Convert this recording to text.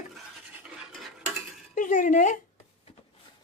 Üzerine.